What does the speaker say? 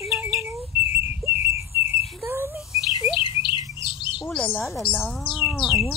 Wala yan oh. Ang dami. Oh, lala, lala. Ayan.